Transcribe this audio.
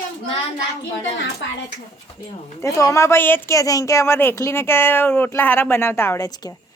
ના ના, ના પાડે છે. તે સોમાભાઈ એ જ કહે છે કે અમારે રેખલીને કે રોટલા હારા બનાવતા આવડે છે કે.